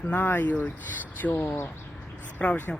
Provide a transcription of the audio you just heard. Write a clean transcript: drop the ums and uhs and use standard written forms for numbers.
Знають, що справжня.